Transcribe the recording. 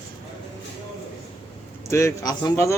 তে আসাম বাজার।